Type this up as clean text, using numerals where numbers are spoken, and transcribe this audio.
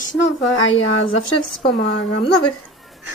Nowe, a ja zawsze wspomagam nowych.